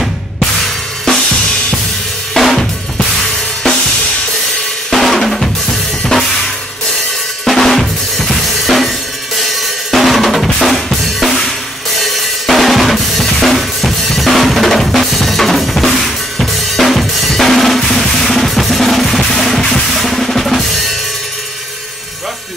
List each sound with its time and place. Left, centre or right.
2.3 s drum kit: centre
4.9 s drum kit: centre